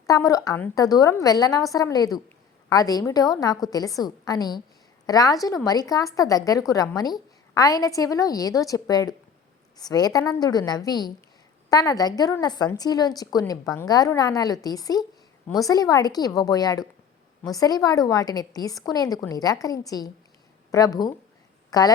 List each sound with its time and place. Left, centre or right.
0.0 s a woman's voice: centre